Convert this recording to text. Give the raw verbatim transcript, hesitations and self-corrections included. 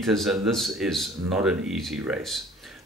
And this is not an easy race.